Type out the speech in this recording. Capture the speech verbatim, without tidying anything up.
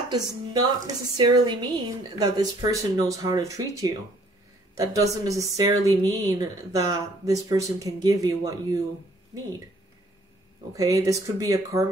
Does not necessarily mean that this person knows how to treat you. That doesn't necessarily mean that this person can give you what you need. Okay, this could be a karmic.